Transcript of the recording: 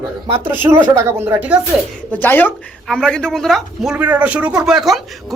মাত্র 1600 টাকা বন্ধুরা, ঠিক আছে। তো যাই হোক, আমরা কিন্তু বন্ধুরা মূল ভিডিওটা শুরু করবো এখন।